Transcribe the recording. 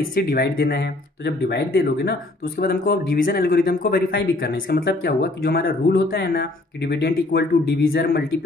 इससे डिवाइड देना है। तो जब डिवाइड दे लोगे ना तो उसके बाद हमको डिवीजन एल्गोरिथम को वेरीफाई भी करना है। इसका मतलब क्या हुआ कि जो हमारा रूल होता है ना कि dividend equal to divisor multiply।